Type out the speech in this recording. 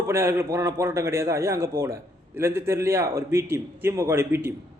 பணியாளர்கள் போராட்டம் கிடையாதா? ஏன் அங்கே போகல? இதுலேருந்து தெரியலையா? ஒரு பி டீம், திமுக B team.